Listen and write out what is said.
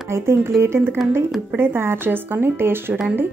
అయితే ఇంక లేట్ ఎందుకండి, ఇప్పుడే తయారు చేసుకొని టేస్ట్ చూడండి.